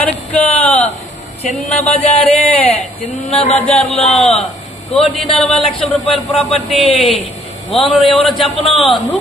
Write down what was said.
కనుక్కో. చిన్న బజారే, చిన్న బజార్లో 1,40,00,000 రూపాయల ప్రాపర్టీ. ఓనర్ ఎవరో చెప్పను, నువ్వు.